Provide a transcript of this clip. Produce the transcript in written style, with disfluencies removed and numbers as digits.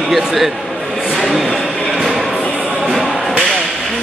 Gets it in. Squeeze.